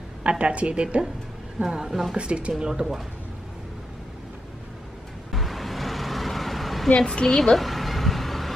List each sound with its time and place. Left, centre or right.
0.2 s a woman's voice: right
2.6 s speech: centre
5.3 s vehicle: centre
6.9 s a woman's voice: left
7.2 s speech: centre
7.5 s vehicle: centre